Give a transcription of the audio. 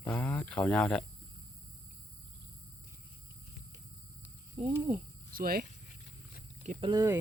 ป๊าด ขาวยาวแท้ อู้ สวย เก็บไปเลย